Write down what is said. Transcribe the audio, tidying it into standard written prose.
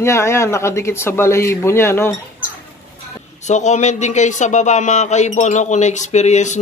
Niya, ayan, nakadikit sa balahibo niya, no. So comment din kayo sa baba mga kaibon, no, kung na-experience.